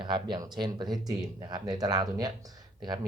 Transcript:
นะครับ อย่างเช่นประเทศจีนนะครับ ในตารางตัวนี้นะครับ